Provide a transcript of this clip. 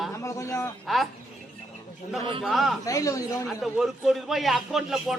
நம்மள கொஞ்சம் ஆ? இன்னும் கொஞ்சம் சைடுல கொஞ்சம் கவனிக்கணும். அந்த 1 கோடி ரூபாய் என் அக்கௌண்ட்ல.